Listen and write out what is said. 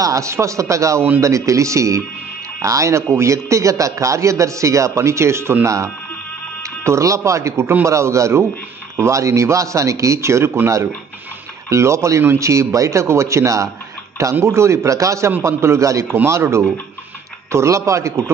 అస్వస్థతగా ఉందని తెలిసి ఆయనకు వ్యక్తిగత కార్యదర్శిగా పనిచేస్తున్న తుర్లపాటి కుటుంబరావు గారు వారి నివాసానికి చేరుకున్నారు. లోపలి నుంచి బయటకు వచ్చిన టంగుటూరి ప్రకాశం పంతులు గారి కుమారుడు తుర్లపాటి.